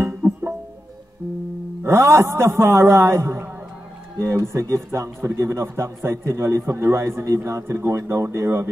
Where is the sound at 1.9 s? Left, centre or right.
Right.